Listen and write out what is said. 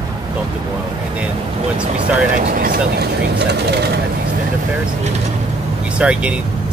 Don't do oil. And then once we started actually selling drinks at these vendor fairs, we started getting.